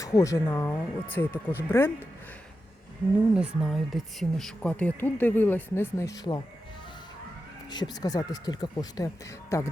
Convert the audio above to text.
Схоже на оцей також бренд. Ну, не знаю, де ціни шукати. Я тут дивилась, не знайшла, щоб сказати, скільки коштує. Так.